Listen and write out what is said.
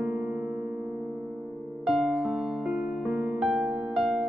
(no speech)